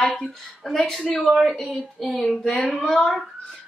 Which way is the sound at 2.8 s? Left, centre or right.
Centre.